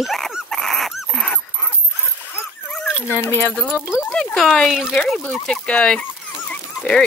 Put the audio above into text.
And then we have the little blue tick guy, very blue tick guy. Very.